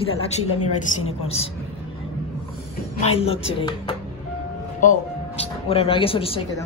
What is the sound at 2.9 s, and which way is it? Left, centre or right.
Speech, centre.